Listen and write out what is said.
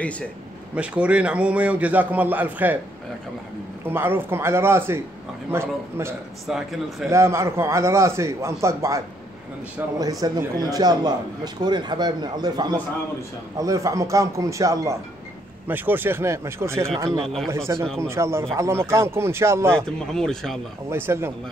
عيسى. مشكورين عمومي وجزاكم الله الف خير. حياك الله حبيبي. ومعروفكم على راسي. ما في معروف، تستاهل كل الخير. لا، معروفكم على راسي وانطق بعد. الله يسلمكم ان شاء الله. مشكورين حبايبنا، الله يرفع مقامكم ان شاء الله. الله يرفع مقامكم ان شاء الله. مشكور شيخنا، مشكور شيخنا عمي، الله يسلمكم ان شاء الله، رفع الله مقامكم ان شاء الله. بيت معمور ان شاء الله. الله يسلمك.